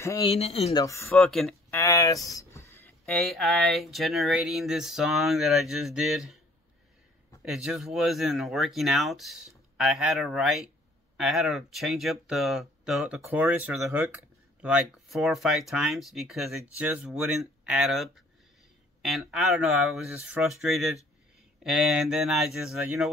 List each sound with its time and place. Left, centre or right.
0.0 s speech: centre
0.3 s speech: left
0.8 s speech: centre
1.1 s speech: centre
1.8 s speech: centre
7.4 s speech: centre